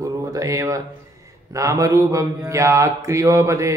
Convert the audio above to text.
कुर्वत एव नामरूपव्याक्रियोपदेश।